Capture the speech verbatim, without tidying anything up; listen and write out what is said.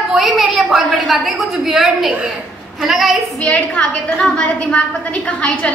वही मेरे लिए बहुत बड़ी बात है, कुछ वियर्ड नहीं है, है ना गाइस? वियर्ड खा के तो ना हमारा दिमाग पता नहीं कहाँ ही चला।